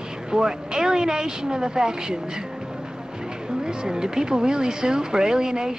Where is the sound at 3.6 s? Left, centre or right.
Right.